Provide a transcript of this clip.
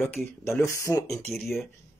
Alors que dans le fond intérieur,